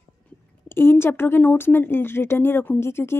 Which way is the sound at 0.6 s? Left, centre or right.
Left.